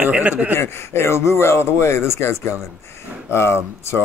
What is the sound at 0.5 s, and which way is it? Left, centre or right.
Speech, left.